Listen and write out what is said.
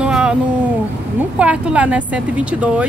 Num quarto lá, né? 122.